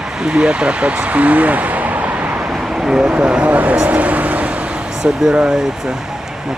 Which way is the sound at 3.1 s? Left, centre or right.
Right.